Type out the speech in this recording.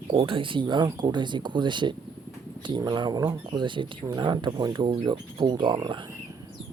ကိုထိပ်စီပါကိုထိပ်စီ98တီမလားပေါ့နော်98တီမလားတပွင့်တိုးပြီးတော့ပိုးသွားမလား။